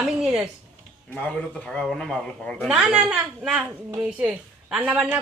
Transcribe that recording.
আমি নিয়ে যাস। মা বলে তো থাকা হবে না, মা বলে সকালটা। না না না না, রান্না বান্না।